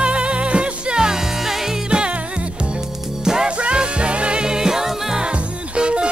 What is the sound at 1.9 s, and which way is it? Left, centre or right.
Music, right.